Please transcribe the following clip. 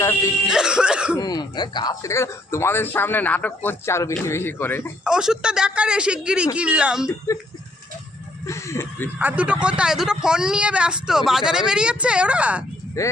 কাজ সেটা তোমাদের সামনে নাটক করছে আরো বেশি বেশি করে। ওষুধটা দেখা রে, শিগগিরই কিনলাম। আর দুটো কোথায়? দুটো ফোন নিয়ে ব্যস্ত, বাজারে বেরিয়েছে ওরা।